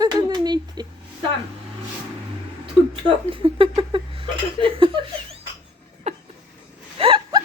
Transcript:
Ne nei ti. Tam. Tuttum.